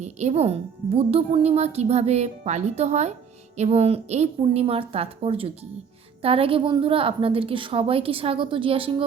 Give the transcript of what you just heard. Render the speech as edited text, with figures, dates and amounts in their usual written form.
এবং বুদ্ধ পূর্ণিমা কিভাবে পালিত হয় এবং এই পূর্ণিমার তাৎপর্য কী। তার আগে বন্ধুরা, আপনাদেরকে সবাইকে স্বাগত জিয়া সিংহ।